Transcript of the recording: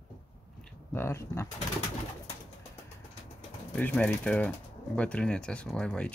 Dar, na. Își merită bătrânețea să o aibă aici.